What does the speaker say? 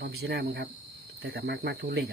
ลองพิจารณาเบิ่งครับ แต่ก็มักทุกเลข